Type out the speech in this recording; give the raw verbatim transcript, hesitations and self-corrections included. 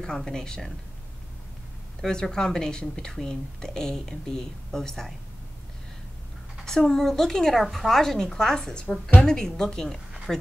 Recombination. There was recombination between the A and B loci. So when we're looking at our progeny classes, we're gonna be looking for